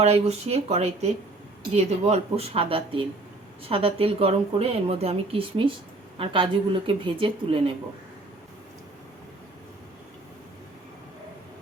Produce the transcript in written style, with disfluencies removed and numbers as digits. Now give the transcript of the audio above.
কড়াই বসিয়ে কড়াইতে দিয়ে দেবো অল্প সাদা তেল। সাদা তেল গরম করে এর মধ্যে আমি কিশমিশ আর কাজুগুলোকে ভেজে তুলে নেব।